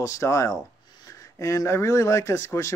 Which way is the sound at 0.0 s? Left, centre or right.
Left.